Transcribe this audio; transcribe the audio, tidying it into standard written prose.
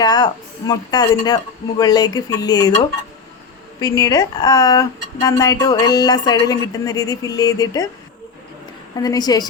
ആ മുട്ട അതിന്റെ മുകളിലേക്ക് ഫില്ല് ചെയ്തു. പിന്നീട് നന്നായിട്ട് എല്ലാ സൈഡിലും കിട്ടുന്ന രീതിയിൽ ഫില്ല് ചെയ്തിട്ട് അതിന് ശേഷം.